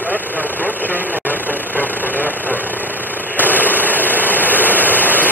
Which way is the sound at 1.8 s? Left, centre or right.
Right.